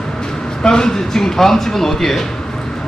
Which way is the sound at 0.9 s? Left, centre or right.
Centre.